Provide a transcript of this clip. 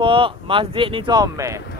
Masjid ni comel.